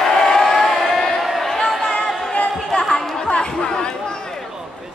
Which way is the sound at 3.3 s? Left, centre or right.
Left.